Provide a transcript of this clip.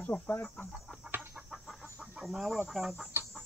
Eso falta. Comer aguacate.